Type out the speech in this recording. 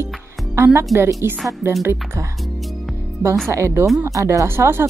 Anak dari Ishak dan Ribka. Bangsa Edom adalah salah satu